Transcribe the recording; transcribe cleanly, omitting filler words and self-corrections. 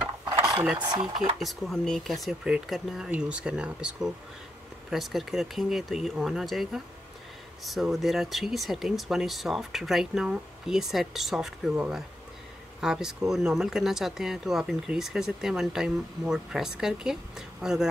So let's see कि इसको हमने कैसे ऑपरेट करना है और यूज़ करना है। आप इसको प्रेस करके रखेंगे तो ये ऑन हो जाएगा। So there are three settings. One is soft. Right now ये सेट सॉफ्ट पे हुआ हुआ है। आप इसको नॉर्मल करना चाहते हैं तो आप इंक्रीज़ कर सकते हैं one time more press करके, और अगर